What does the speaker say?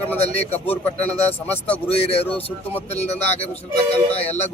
ಕಾರ್ಯಕ್ರಮದಲ್ಲಿ ಕಬ್ಬೂರು ಪಟ್ಟಣದ ಸಮಸ್ತ ಗುರು ಹಿರಿಯರು, ಸುತ್ತಮುತ್ತಲಿನಿಂದ ಆಗಮಿಸಿರ್ತಕ್ಕಂಥ ಎಲ್ಲ.